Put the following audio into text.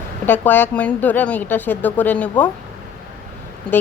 এটা কয়েক মিনিট ধরে আমি এটা সেদ্ধ করে নেব।